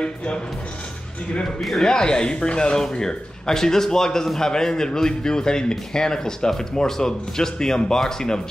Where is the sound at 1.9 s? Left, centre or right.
Centre.